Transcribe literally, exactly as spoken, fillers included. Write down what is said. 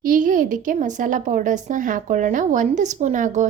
ಈಗ ಇದಕ್ಕೆ ಮಸಾಲ ಪೌಡರ್ಸ್ನ ಹಾಕೊಳ್ಳೋಣ. ಒಂದು ಸ್ಪೂನ್ ಆಗೋ.